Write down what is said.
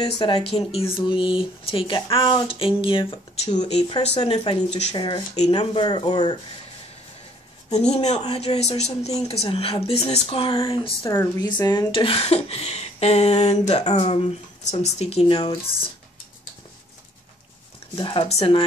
That I can easily take it out and give to a person if I need to share a number or an email address or something, because I don't have business cards that are reasoned. And some sticky notes. The Hubsan